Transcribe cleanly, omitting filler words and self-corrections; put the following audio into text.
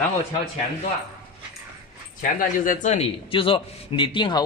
然后调前段，前段就在这里，就是说你定好。